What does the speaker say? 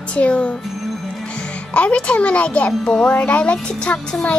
Every time when I get bored, I like to talk to my